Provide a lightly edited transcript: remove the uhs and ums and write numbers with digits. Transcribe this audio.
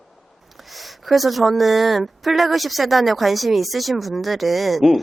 그래서 저는 플래그십 세단에 관심이 있으신 분들은